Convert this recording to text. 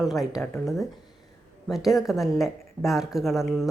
കളറായിട്ടാട്ടുള്ളത്. മറ്റേതൊക്കെ നല്ല ഡാർക്ക് കളറിലുള്ള.